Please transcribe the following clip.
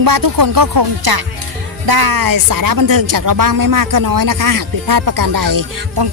ว่าทุกคนก็คงจะ ได้สาระบันเทิงจากเราบ้างไม่มากก็น้อยนะคะ หากผิดพลาดประการใดต้อง